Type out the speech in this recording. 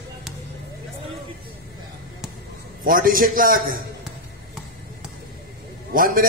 40 shot clock. 1 minute.